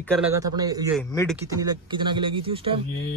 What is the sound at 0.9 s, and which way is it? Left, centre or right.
Speech, centre.